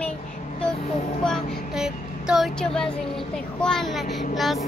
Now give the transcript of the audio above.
Tôi của Khoa, tôi chưa bao giờ nhìn thấy Khoa này nó.